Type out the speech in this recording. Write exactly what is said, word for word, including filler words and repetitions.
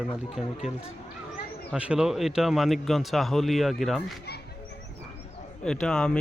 Ali chemicals. আসলে এটা মানিকগঞ্জ আহুলিয়া গ্রাম। এটা আমি।